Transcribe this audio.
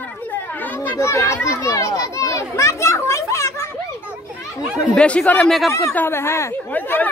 বেশি করে মেকআপ করতে হবে। হ্যাঁ।